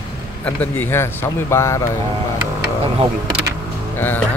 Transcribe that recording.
Anh tên gì ha? 63 rồi. Tên Hùng. À.